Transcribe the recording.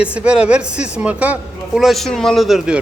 Beraber Sismak'a ulaşılmalıdır diyor.